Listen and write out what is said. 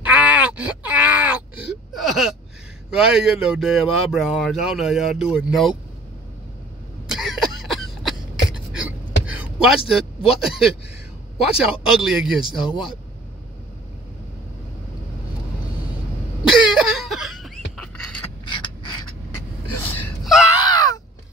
I ain't get no damn eyebrow arch. I don't know how y'all do it. Nope. Watch the what? Watch how ugly it gets though. What?